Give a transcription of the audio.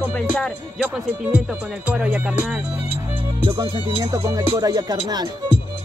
Compensar, yo con sentimiento con el coro y el carnal. Yo con sentimiento con el coro y el carnal.